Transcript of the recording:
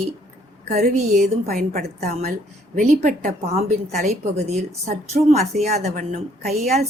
கருவி ஏதும் பயன்படுத்தாமல் வெளிப்பட்ட பாம்பின் தலைப்பகுதியில் சற்றும் அசையாத வண்ணம் கையால்.